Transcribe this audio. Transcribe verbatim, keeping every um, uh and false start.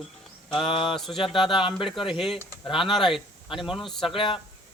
अ, सुजातदादा आंबेडकर हे राहणार आहेत आणि म्हणून सगळ्या.